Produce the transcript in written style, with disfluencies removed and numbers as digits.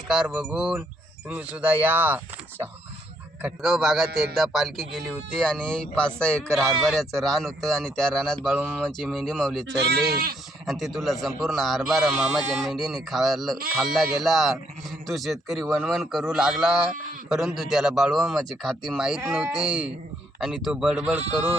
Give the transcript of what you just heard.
चमत्कार बघून तुम्ही सुद्धा या. खटगाव भागात एकदा पालखी गेली होती आणि 5-6 एकर हरभऱ्याचं रान होतं आणि त्या रानात बाळूमामाची मेंढी माऊली चरली आणि ते तुला संपूर्ण हरभरा मामाच्या मेंढीने खाल्ला गेला. तो शेतकरी वणवण करू लागला, परंतु त्याला बाळूमामाचे खाते माहीत नव्हते आणि तो बडबड करून.